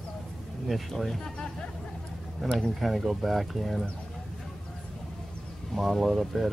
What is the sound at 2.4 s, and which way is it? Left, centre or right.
Speech, centre.